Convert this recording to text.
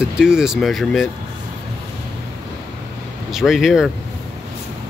To do this measurement is right here.